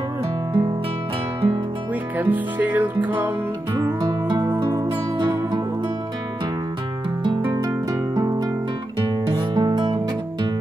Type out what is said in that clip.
We can still come true.